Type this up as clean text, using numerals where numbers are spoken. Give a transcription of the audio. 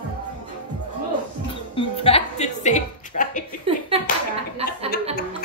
Practice safe driving. Practice safe.